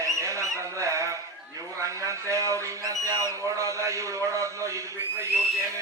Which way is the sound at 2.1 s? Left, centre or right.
Right.